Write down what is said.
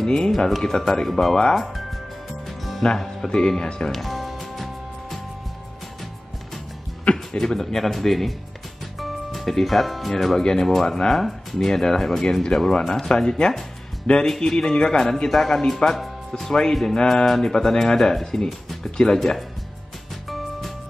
Ini lalu kita tarik ke bawah. Nah, seperti ini hasilnya. Jadi bentuknya akan seperti ini. Jadi lihat, ini ada bagian yang berwarna, ini adalah bagian yang tidak berwarna. Selanjutnya dari kiri dan juga kanan kita akan lipat sesuai dengan lipatan yang ada di sini. Kecil aja.